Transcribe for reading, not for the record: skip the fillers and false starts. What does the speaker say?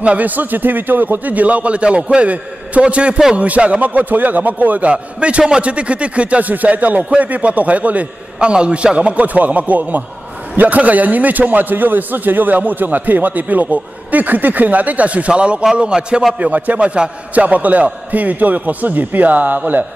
Ngaˬ ve suhˉ chi hteˇ ve cawˇ ve hk'aw ciˉ jeˬ laˇ-oˆ k'oˆ leh ca lawˬ hkawehˇ ve, chaw chi ve hpawˇ G'uiˬsha kaꞈ maˇ kawˆ, chaw yaˇ kaꞈ maˇ kawˆ ve kaꞈ, mehˇchawˇma chi teˇ hkui teˇ hkui ca shuˍ shaꞈ ca lawˬ hkawehˇ piˇ pa taw hk'aˬ hk'e k'oˆ le. Ngaˬ G'uiˬsha kaꞈ maˇ kawˆ, chaw kaꞈ maˇ kawˆ k'oˆ ma. Yaꞈ hk'aˇ kaꞈ yaꞈ nyi mehˇchawˇma chi yawˇ ve suhˉ chi yawˇ ve a moˇ chi ngaˬ hteˇ maˇ te piˇ law k'o, teˇ hkui teˇ hkui ngaˬ teˇ ca shuˍ shaꞈ la law k'o, a lo ngaˬ chehˇ maˇ pyawˬ, ngaˬ chehˇ maˇ sha, chi pa taw leh hteˇ ve cawˇ ve hk'aw suhˉ jeˬ piˇ-a k'oˆ leh,